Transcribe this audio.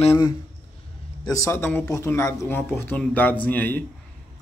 É só dar uma oportunidadezinha aí.